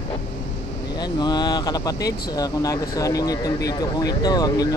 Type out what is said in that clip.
Ayan mga kalapatids, kung nagustuhan ninyo itong video kong ito, huwag ninyo